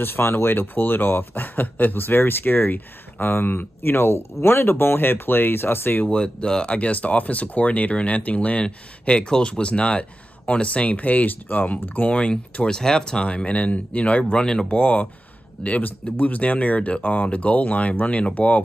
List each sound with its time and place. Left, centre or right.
0.0 s speech: left
6.0 s speech: left
8.6 s speech: left
11.0 s speech: left
12.1 s speech: left
13.3 s speech: left
14.3 s speech: left
15.8 s speech: left